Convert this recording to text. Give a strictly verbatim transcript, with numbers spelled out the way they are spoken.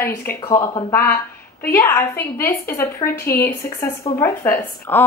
I need to get caught up on that. But yeah, I think this is a pretty successful breakfast. Oh.